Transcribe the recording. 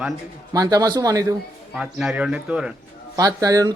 માનતામાં શું માન્યું હતું? પાંચ નારિયેળને તોરણ. પાંચ નારિયેળનું.